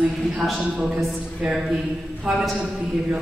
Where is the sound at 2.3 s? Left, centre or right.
Centre.